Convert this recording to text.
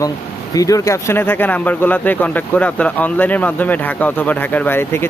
এবং ভিডিওর ক্যাপশনে থাকা নাম্বারগুলোতে কন্ট্যাক্ট করে আপনারা অনলাইনের মাধ্যমে ঢাকা অথবা ঢাকার বাইরে থেকে।